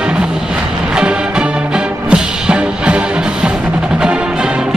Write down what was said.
(no speech)